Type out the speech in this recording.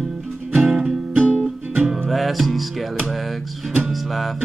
Of assy scallywags from this life.